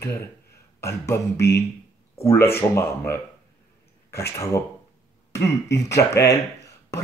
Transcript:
Al bambin cun la sò mama, ch'a stava pü in la pel per